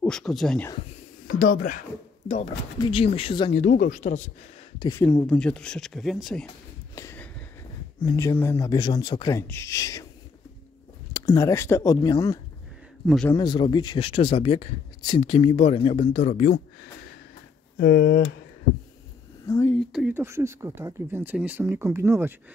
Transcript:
Uszkodzenia. Dobra, dobra. Widzimy się za niedługo. Już teraz tych filmów będzie troszeczkę więcej. Będziemy na bieżąco kręcić. Na resztę odmian możemy zrobić jeszcze zabieg cynkiem i borem. Ja będę robił. No i to wszystko, tak? I więcej nic tam nie kombinować.